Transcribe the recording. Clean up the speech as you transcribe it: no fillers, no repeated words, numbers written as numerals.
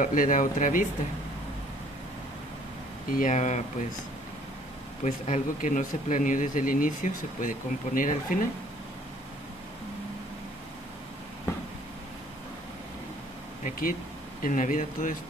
Le da otra vista. Y ya pues algo que no se planeó desde el inicio se puede componer al final. Aquí en la vida todo es